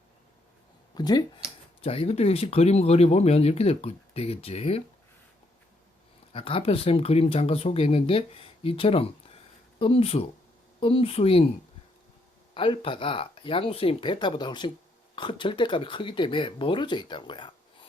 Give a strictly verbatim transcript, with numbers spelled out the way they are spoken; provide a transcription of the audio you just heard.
그치? 자, 이것도 역시 그림 그려보면 이렇게 될, 거- 되겠지. 아까 앞에서 쌤 그림 잠깐 소개했는데 이처럼 음수, 음수인 알파가 양수인 베타보다 훨씬 크, 절대값이 크기 때문에 멀어져 있다는 거야.